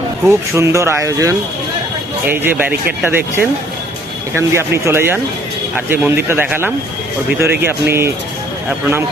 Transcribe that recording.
খুব সুন্দর আয়োজন। এই যে ব্যারিকেডটা দেখছেন, এখান দিয়ে আপনি চলে যান, আর যে মন্দিরটা দেখালাম ওর ভিতরে গিয়ে আপনি প্রণাম।